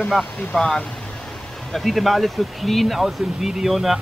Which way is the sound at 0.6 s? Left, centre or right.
Centre.